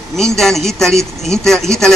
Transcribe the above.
Minden hitele.